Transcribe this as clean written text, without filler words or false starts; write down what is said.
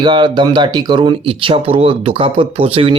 दमदाटी करून इच्छापूर्वक दुखापत पोहोचविणे.